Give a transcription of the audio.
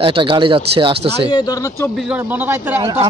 একটা গাড়ি যাচ্ছে আসতেছে। ধরেন 24 ঘন্টা মনে হয়।